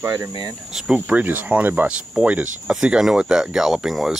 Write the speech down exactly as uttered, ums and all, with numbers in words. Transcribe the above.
Spider-Man. Spook Bridge is haunted by spiders. I think I know what that galloping was.